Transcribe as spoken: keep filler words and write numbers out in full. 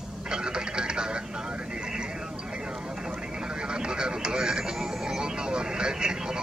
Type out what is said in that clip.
Faz o backtrack na, na área de giro, via Alfa Lima, zero dois, Gol um sete.